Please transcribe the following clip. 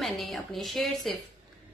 मैंने अपने शेड से।